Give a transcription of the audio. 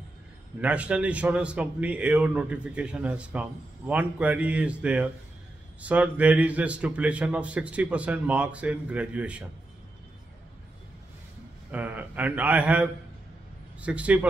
National Insurance Company AO notification has come. One query is there. Sir, there is a stipulation of 60% marks in graduation. And I have 60%